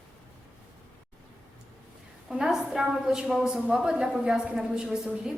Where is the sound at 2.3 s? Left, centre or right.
Centre.